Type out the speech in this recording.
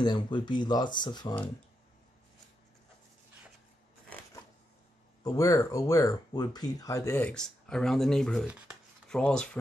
Them would be lots of fun. But where, oh where, would Pete hide the eggs around the neighborhood for all his